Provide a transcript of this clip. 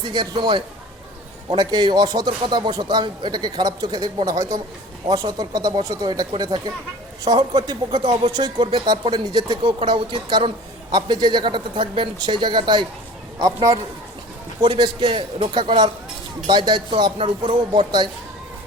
এর সময় অনেকে অসতর্কতাবশত, আমি এটাকে খারাপ চোখে দেখবো না, হয়তো অসতর্কতাবশত এটা করে থাকে। শহর কর্তৃপক্ষ তো অবশ্যই করবে, তারপরে নিজের থেকেও করা উচিত, কারণ আপনি যে জায়গাটাতে থাকবেন সেই জায়গাটায় আপনার পরিবেশকে রক্ষা করার দায় দায়িত্ব আপনার উপরেও বর্তায়।